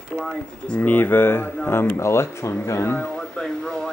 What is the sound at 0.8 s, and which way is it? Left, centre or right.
Speech, left.